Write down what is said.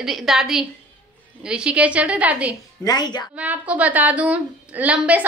दादी ऋषिकेश चल रही दादी? नहीं जा। मैं आपको बता दूं, लंबे।